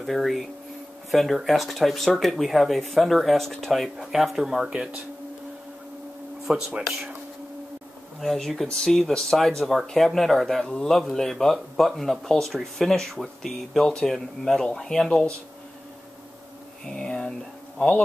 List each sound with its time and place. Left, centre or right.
0.0 s speech: centre
6.5 s speech: right
8.2 s speech: centre
16.8 s speech: centre